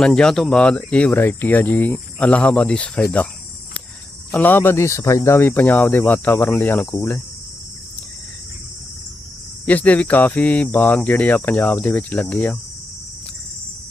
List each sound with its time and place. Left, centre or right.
0.0 s speech: centre
1.1 s speech: left
4.3 s speech: left
9.6 s speech: centre